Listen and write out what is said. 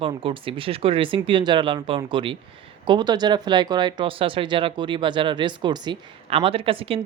পালন করছি, বিশেষ করে রেসিং পিজন যারা লালন পালন করি, কবুতর যারা ফ্লাই করায়, টস ছাড়াছাড়ি যারা করি বা যারা রেস করছি, আমাদের কাছে কিন্তু।